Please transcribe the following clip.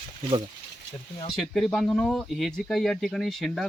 हे बघा. तर तुम्ही शेतकरी बांधवांनो, हे जे काही या ठिकाणी शेंडा.